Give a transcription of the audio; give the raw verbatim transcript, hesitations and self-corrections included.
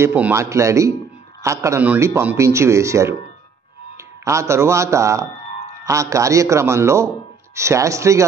సేపు మాట్లాడి అక్కడ నుండి పంపించి వేశారు. ఆ తరువాత ఆ కార్యక్రమంలో శాస్త్రి గారు.